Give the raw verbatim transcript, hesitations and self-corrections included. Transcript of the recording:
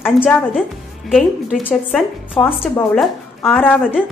அஞ்சாவது gain Richardson, fast bowler. ஆறாவது.